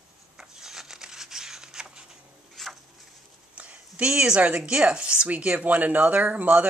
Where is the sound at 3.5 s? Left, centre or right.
Right.